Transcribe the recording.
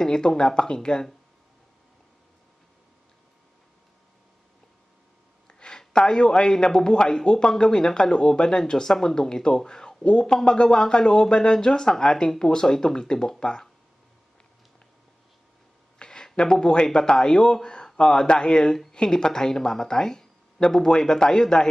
Itong napakinggan. Tayo ay nabubuhay upang gawin ang kalooban ng Diyos sa mundong ito. Upang magawa ang kalooban ng Diyos, ang ating puso ay tumitibok pa. Nabubuhay ba tayo dahil hindi pa tayo namamatay? Nabubuhay ba tayo dahil